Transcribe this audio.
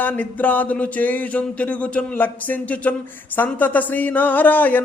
నిద్రాదులు చేయుచున్ తిరుగుచున్ లక్షించుచున్ సంతత Sri Narayana.